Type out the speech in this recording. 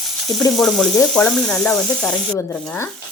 இப்படி போடும் பொழுது குழம்புல நல்லா வந்து கரைஞ்சி வந்துடுங்க.